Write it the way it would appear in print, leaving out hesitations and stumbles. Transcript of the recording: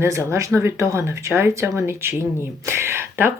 Незалежно від того, навчаються вони чи ні. Також